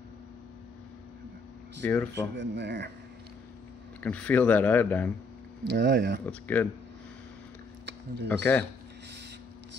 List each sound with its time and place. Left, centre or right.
1.8 s speech: centre
2.3 s speech: right
4.0 s speech: centre
5.7 s speech: right
6.2 s speech: centre
8.3 s speech: centre